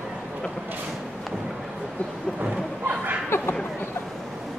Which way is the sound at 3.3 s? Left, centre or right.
Left.